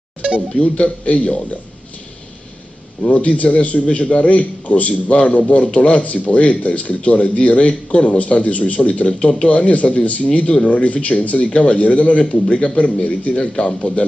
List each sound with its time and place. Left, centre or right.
0.6 s a man's voice: left
3.0 s a man's voice: left